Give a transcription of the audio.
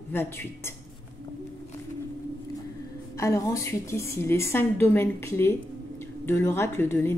28. Alors ensuite ici, les 5 domaines clés de l'oracle de